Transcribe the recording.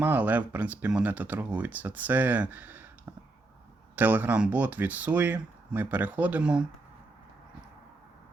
Але в принципі монета торгується. Це Telegram-бот від Sui. Ми переходимо.